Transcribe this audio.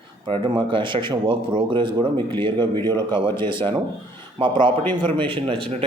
But మా construction work progress కూడా మీకు క్లియర్గా వీడియోలో కవర్ చేశాను. మా ప్రాపర్టీ ఇన్ఫర్మేషన్ నచ్చినట్టు.